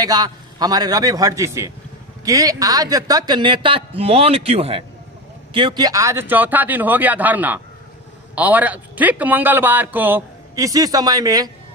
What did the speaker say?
हमारे रवि भट्ट जी से कि आज तक नेता मौन क्यों है, क्योंकि आज चौथा दिन हो गया धरना और ठीक मंगलवार को इसी समय में।